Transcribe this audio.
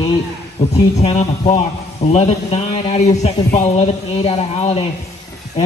8 with 2:10 on the clock. 11-9 out of your second spot, 11-8 out of Halliday.